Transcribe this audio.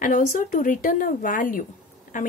And also to return a value.